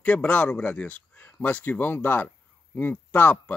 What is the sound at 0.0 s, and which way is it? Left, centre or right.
Speech, centre.